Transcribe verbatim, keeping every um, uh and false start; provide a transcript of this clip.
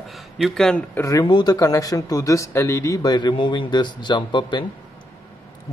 You can remove the connection to this L E D by removing this jumper pin.